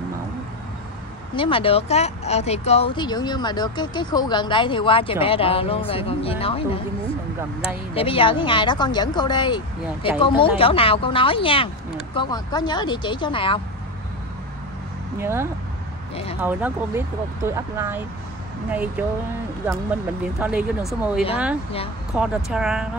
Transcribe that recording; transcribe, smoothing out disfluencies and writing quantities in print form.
Máu. Nếu mà được á thì cô thí dụ như mà được cái khu gần đây thì qua trời better luôn rồi còn gì nói nữa. Tôi chỉ muốn gần gần đây. Thì bây giờ cái ngày đó con dẫn cô đi. Thì cô muốn chỗ nào cô nói nha. Cô còn có nhớ địa chỉ chỗ nào không? Nhớ. Vậy hả? Hồi đó cô biết tôi apply ngay chỗ gần bên bệnh viện Tholi, cái đường số 10 đó. Dạ. Corner Terra đó.